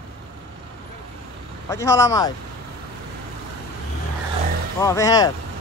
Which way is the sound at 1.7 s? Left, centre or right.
Centre.